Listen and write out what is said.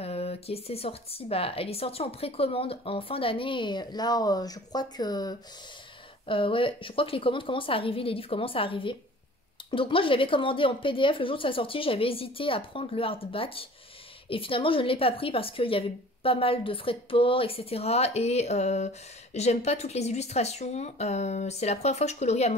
Qui est sortie, bah, elle est sortie en précommande en fin d'année. Et là, je crois que les commandes commencent à arriver, les livres commencent à arriver. Donc moi, je l'avais commandé en PDF le jour de sa sortie. J'avais hésité à prendre le hardback. Et finalement, je ne l'ai pas pris parce qu'il y avait pas mal de frais de port, etc. Et j'aime pas toutes les illustrations. C'est la première fois que je colorie à